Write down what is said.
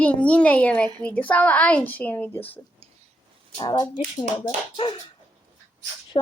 Yine yemek videosu ama aynı şeyin videosu. Ha bak, düşmüyor da. Şu